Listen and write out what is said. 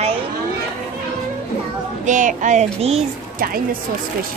There are these dinosaur squishies.